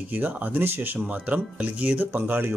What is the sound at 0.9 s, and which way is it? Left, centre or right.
Speech, right.